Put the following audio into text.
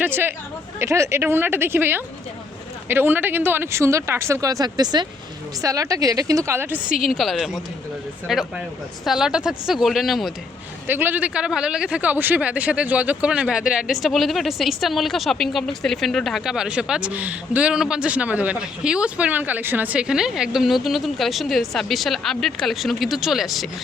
হচ্ছে এটা এটা উন্নাটা দেখি ভাইয়া। এটা উন্নাটা কিন্তু অনেক সুন্দর টার্সেল করা থাকতেছে। স্যালাডটা কি, এটা কিন্তু কালারটা সিগিন কালারের মধ্যে, এটা স্যালাডটা থাকতেছে গোল্ডেনের মধ্যে। তো এগুলো যদি কারো ভালো লাগে থাকে অবশ্যই ভাইদের সাথে যোগাযোগ করবেন। আমি ভাইদের অ্যাড্রেসটা বলে দেবো। এটা হচ্ছে Eastern Mallika shopping complex, Elephant Road, Dhaka 1205, 2-49 number দোকান। হিউজ পরিমাণ কালেকশন আছে এখানে, একদম নতুন নতুন কালেকশন, 2026 সালে আপডেট কালেকশনও কিন্তু চলে আসছে।